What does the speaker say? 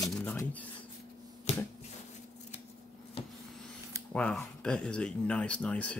Nice. Okay. Wow, that is a nice, nice hit.